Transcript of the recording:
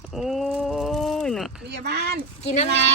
โอ้ยเนาะ เมียบ้าน กินน้ำแน่